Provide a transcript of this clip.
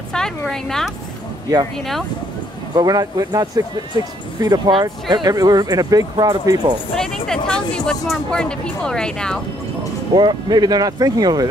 Outside, we're wearing masks. Yeah. You know? But we're not 6 feet apart. That's true. We're in a big crowd of people. But I think that tells you what's more important to people right now. Or maybe they're not thinking of it.